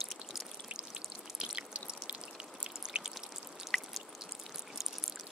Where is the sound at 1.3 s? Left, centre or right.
Right.